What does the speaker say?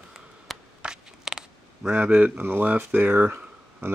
Rabbit on the left there. On